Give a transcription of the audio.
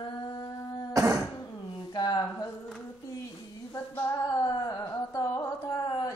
Càng hư pi vất vả to tha.